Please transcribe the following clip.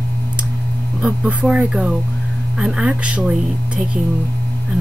But before I go, I'm actually taking an